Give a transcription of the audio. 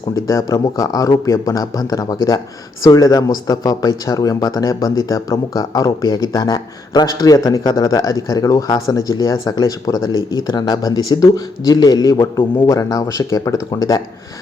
ಕೊಂಡಿದ್ದ ಪ್ರಮುಖ ಆರೋಪಿಯೊಬ್ಬನ ಬಂಧನವಾಗಿದೆ. ಸುಳ್ಯದ ಮುಸ್ತಫಾ ಪೈಚಾರು ಎಂಬಾತನೇ ಬಂಧಿತ ಪ್ರಮುಖ ಆರೋಪಿಯಾಗಿದ್ದಾನೆ. ರಾಷ್ಟ್ರೀಯ ತನಿಖಾ ದಳದ ಅಧಿಕಾರಿಗಳು ಹಾಸನ ಜಿಲ್ಲೆಯ ಸಕಲೇಶಪುರದಲ್ಲಿ ಈತನನ್ನು ಬಂಧಿಸಿದ್ದು, ಜಿಲ್ಲೆಯಲ್ಲಿ ಒಟ್ಟು ಮೂವರನ್ನ ವಶಕ್ಕೆ ಪಡೆದುಕೊಂಡಿದೆ.